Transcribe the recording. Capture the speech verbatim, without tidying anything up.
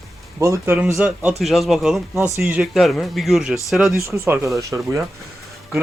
Balıklarımıza atacağız, bakalım nasıl yiyecekler mi bir göreceğiz. Sera diskus arkadaşlar bu ya.